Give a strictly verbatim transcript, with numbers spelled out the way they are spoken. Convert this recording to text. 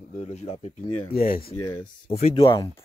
De, de la pépinière. Yes. Yes. We fit do am.